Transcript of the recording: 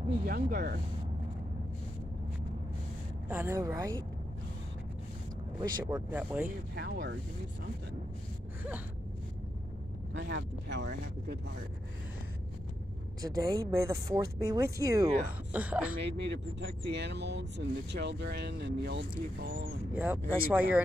Me younger. I know, right? I wish it worked that way. Give me a power. Give me something. I have the power. I have a good heart. Today, may the 4th be with you. Yes. They made me to protect the animals and the children and the old people. And Yep, that's why you're